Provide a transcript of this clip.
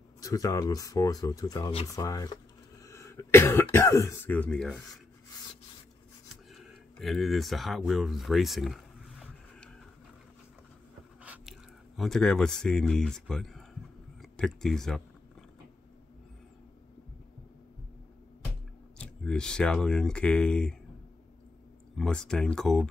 2004 so 2005. Excuse me, guys. And it is the Hot Wheels Racing. I don't think I ever seen these, but I picked these up. The Shadow NK, Mustang Cobra.